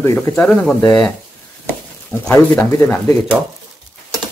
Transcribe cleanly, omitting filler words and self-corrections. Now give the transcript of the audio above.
이렇게 자르는 건데 과육이 낭비되면 안 되겠죠?